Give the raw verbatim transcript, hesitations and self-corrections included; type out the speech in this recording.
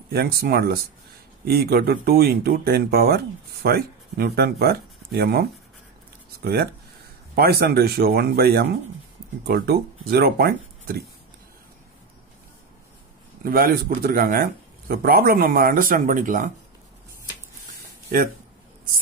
Young's modulus E equal to two into ten power five newton per mm square. Poisson ratio one by M equal to zero point three. Values கொடுத்துருக்காங்க. So problem நம்ம understand பண்ணிக்கலாம். A.